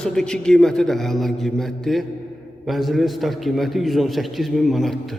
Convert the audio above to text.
Odur ki, qiyməti də əla qiymətdir. Mənzilin start qiyməti 118 min manatdır.